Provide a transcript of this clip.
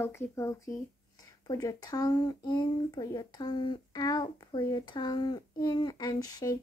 Hokey pokey. Put your tongue in, put your tongue out, put your tongue in and shake.